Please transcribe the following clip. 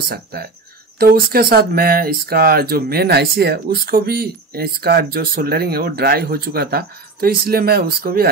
सकता है। तो उसके साथ मैं इसका जो मेन आईसी है उसको भी, इसका जो सोल्डरिंग है वो ड्राई हो चुका था, तो इसलिए मैं उसको भी